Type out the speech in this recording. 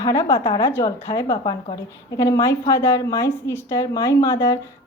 তাহারা বা তারা জল খায় বা পান করে। এখানে my father, my sister, my mother.